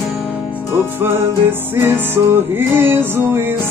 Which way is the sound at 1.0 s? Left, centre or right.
Right.